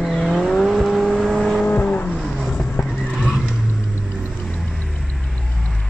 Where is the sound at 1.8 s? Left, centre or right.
Left.